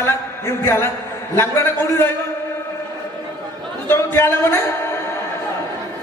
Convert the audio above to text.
ହେଲା, ଏମିତି ହେଲା, ଲାଙ୍ଗୁଡ଼ାଟା କୋଉଠି ରହିବ? ତମେ ଠିଆ ହେଲା ମାନେ।